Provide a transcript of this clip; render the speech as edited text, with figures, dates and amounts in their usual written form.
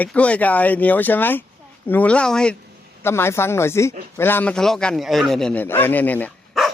อ้กล้วยกับไอ้เหนียวใช่ไหมหนูเล่าให้ตาหมายฟังหน่อยสิเวลามันทะเลาะกันเนี่ยเออเนี่ยเนี่ยเนี่ยเออเนี่ยเนี่ยเนี่ย